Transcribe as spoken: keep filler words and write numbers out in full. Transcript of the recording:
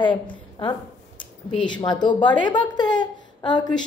है। हाँ, भीष्मा तो बड़े भक्त है कृष्ण।